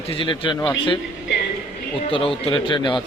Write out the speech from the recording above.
মতিঝিলের ট্রেনও আছে, উত্তরের ট্রেনও আছে।